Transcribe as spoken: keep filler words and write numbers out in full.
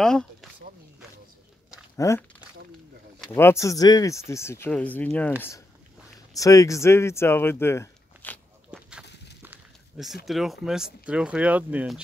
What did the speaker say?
А? А? двадцать девять тысяч, о, извиняюсь. Си икс девять А В Д. Если трехмест, трехрядные.